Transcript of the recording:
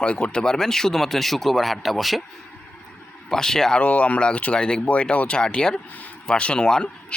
ক্রয় করতে পারবেন। শুধুমাত্র শুক্রবার হাটটা বসে। পাশে আরও আমরা কিছু গাড়ি দেখবো। এটা হচ্ছে RTR version 1।